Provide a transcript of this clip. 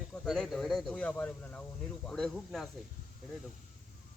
এটাই দাও, এটাই দাও। কইয়া পারে বলে না, ও নিরূপা। ওটাই হুক না আছে, এটাই দাও।